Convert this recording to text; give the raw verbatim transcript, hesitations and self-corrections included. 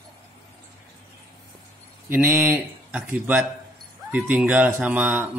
Ini akibat ditinggal sama.